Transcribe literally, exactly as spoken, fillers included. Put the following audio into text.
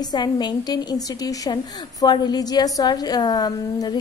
And maintain institution for religious or.